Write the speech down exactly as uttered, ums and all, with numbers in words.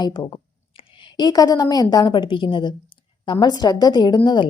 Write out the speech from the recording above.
പോകും. ഈ കഥ നമ്മെ എന്താണ് പഠിപ്പിക്കുന്നത്? നമ്മൾ ശ്രദ്ധ തേടുന്നതല്ല.